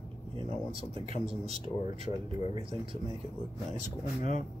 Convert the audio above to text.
You know, when something comes in the store, I try to do everything to make it look nice going out.